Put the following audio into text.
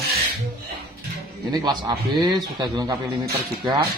Ini kelas AB, sudah dilengkapi limiter juga.